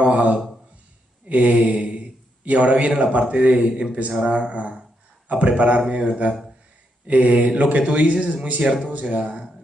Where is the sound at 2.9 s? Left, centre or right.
Right.